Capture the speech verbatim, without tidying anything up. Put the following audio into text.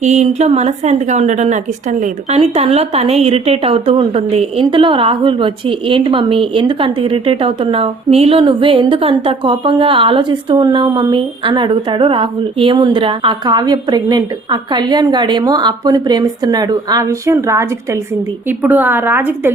ఈ ఇంట్లో మనశ్శాంతిగా ఉండడం నాకు ఇష్టం లేదు అని తనలో తనే ఇరిటేట్ అవుతూ ఉంటుంది. ఇంతలో రాహుల్ వచ్చి, ఏంటి మమ్మీ, ఎందుకు అంత ఇరిటేట్ అవుతున్నావు? నీలో నువ్వే ఎందుకు అంత కోపంగా ఆలోచిస్తూ ఉన్నావు మమ్మీ అని అడుగుతాడు రాహుల్. ఏముందిరా, ఆ కావ్య ప్రెగ్నెంట్, ఆ కళ్యాణ్ గాడేమో అప్పుని ప్రేమిస్తున్నాడు. ఆ విషయం రాజుకి తెలిసింది. ఇప్పుడు ఆ రాజుకి.